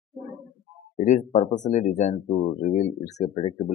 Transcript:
It is purposely designed to reveal its predictable.